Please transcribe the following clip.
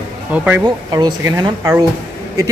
ল'ব পাৰিব আৰু ছেকেণ্ড হেণ্ডত। আৰু।